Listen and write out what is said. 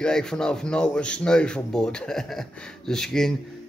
Krijg vanaf nou een snuifverbod. Dus geen.